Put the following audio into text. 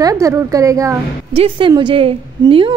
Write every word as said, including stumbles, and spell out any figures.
ज़रूर करेगा, जिससे मुझे न्यू।